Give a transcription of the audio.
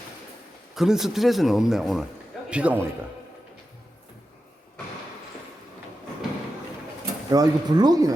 그런 스트레스는 없네, 오늘. 비가 오니까. 야, 이거 블록이네.